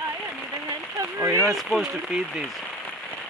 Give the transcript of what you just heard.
I, on the other hand, have Oh, you're not supposed to feed these.